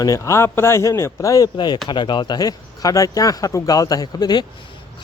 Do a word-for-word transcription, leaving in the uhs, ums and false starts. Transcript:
અને આ પ્રાય છે ને, પ્રાય પ્રાય ખાડા ગાળતા છે. ખાડા ક્યાં ખાટું ગાળતા છે ખબર છે?